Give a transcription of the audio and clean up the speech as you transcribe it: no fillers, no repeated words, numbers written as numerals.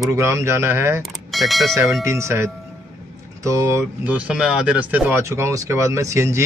गुरुग्राम जाना है सेक्टर 17 शायद। तो दोस्तों मैं आधे रास्ते तो आ चुका हूँ, उसके बाद मैं CNG।